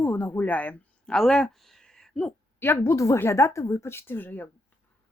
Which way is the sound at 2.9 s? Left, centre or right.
Left.